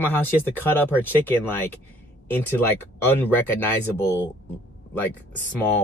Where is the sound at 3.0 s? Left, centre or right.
Centre.